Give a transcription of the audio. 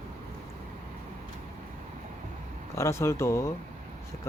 까라솔도 색깔.